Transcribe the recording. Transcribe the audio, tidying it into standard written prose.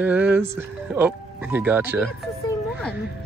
Is. Oh, he got you. It's the same one.